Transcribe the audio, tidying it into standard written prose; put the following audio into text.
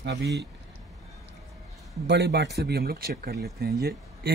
अभी बड़े बाट से भी हम लोग चेक कर लेते हैं। ये